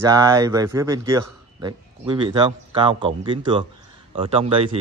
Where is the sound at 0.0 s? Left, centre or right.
Centre.